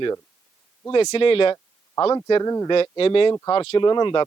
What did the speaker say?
Bu vesileyle alın terinin ve emeğin karşılığının da